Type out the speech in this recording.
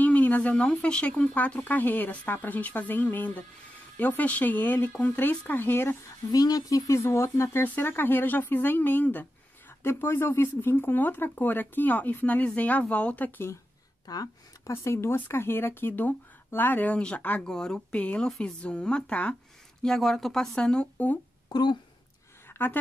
Meninas, eu não fechei com 4 carreiras, tá? Pra gente fazer emenda. Eu fechei ele com 3 carreiras, vim aqui, fiz o outro, na terceira carreira já fiz a emenda. Depois eu vim com outra cor aqui, ó, e finalizei a volta aqui, tá? Passei 2 carreiras aqui do laranja. Agora, o pelo, fiz uma, tá? E agora, eu tô passando o cru. Até